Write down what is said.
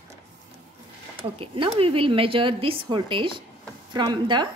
Okay, now we will measure this voltage from the